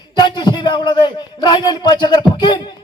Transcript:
त्यांची ही अवलाद आहे. राहिलेली 5 एकर फुकीन.